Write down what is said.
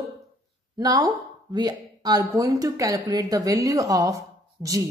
Now we are going to calculate the value of G.